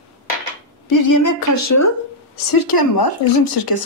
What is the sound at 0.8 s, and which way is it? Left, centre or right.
A woman's voice, left.